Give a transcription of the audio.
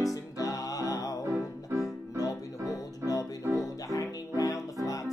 Him down. Nobbin Hood, Nobbin Hood, hanging round the flat.